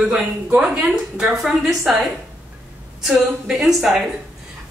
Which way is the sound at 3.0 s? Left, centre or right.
Centre.